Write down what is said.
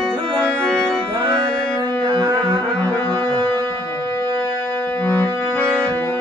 जुल्म जुझारन जा।